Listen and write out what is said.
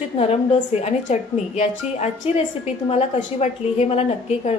नरम डोसे आणि चटणी याची आजची रेसिपी तुम्हाला कशी वाटली हे मला नक्की कळवा.